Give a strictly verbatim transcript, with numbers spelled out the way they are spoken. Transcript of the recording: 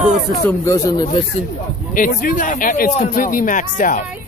Whole system goes in the piston. It's it's completely maxed out.